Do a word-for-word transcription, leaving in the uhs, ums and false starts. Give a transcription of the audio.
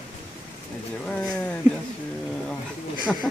Et j'ai dit ouais, bien sûr.